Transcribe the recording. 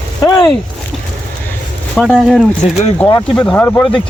এই পাটা গলা টিপে ধরার পরে দেখছি।